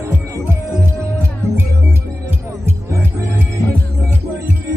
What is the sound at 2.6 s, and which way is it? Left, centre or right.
Music, right.